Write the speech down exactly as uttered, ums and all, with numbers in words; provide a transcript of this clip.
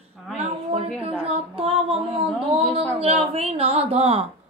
Na Ai, foi hora que eu já verdade, irmão. tava Tô lembrando disso mandando, eu não agora. gravei nada.